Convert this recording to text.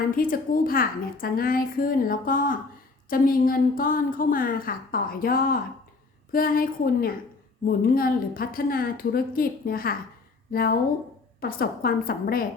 ที่จะกู้ผ่านเนี่ยจะง่ายขึ้นแล้วก็จะมีเงินก้อนเข้ามาค่ะต่อยอด เพื่อให้คุณเนี่ยหมุนเงินหรือพัฒนาธุรกิจเนี่ยค่ะแล้วประสบความสำเร็จ